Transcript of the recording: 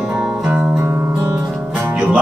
You